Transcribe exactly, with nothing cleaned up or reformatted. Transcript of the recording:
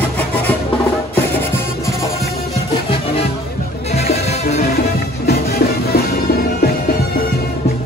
(no speech)